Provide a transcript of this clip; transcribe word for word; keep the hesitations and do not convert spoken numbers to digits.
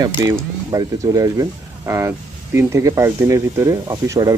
আপনি বাড়িতে চলে আসবেন। তিন থেকে পাঁচ দিনের ভিতরে অফিস অর্ডার।